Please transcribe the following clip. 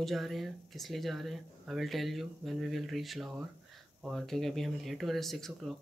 जा रहे हैं, किस लिए जा रहे हैं, I will tell you when we will reach Lahore. और क्योंकि अभी हमें लेट हो रहा है 6 o'clock।